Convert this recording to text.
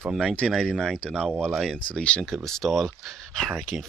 From 1999 to now, all our insulation could withstand hurricane.